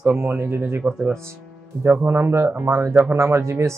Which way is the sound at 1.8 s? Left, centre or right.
Right.